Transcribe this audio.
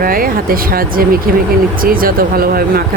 হাতের সাহায্যে মেখে মেখে নিচ্ছি। যত ভালোভাবে মাখা।